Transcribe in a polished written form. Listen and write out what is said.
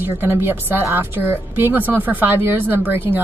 You're gonna be upset after being with someone for 5 years and then breaking up.